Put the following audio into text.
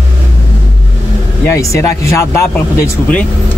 E aí, será que já dá para poder descobrir?